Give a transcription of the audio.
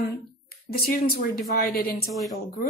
The students were divided into little groups.